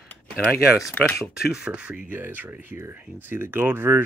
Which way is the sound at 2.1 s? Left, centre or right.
Right.